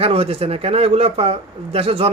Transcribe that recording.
দেখানো হইতেছে না কেন? এগুলো দেশের।